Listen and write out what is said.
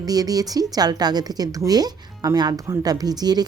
দিয়ে দিয়েছি। চালটা আগে থেকে ধুয়ে আমি আধ ঘন্টা ভিজিয়ে রেখে।